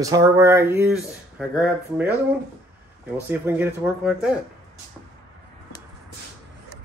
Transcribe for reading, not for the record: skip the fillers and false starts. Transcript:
This hardware I used, I grabbed from the other one, and we'll see if we can get it to work like that.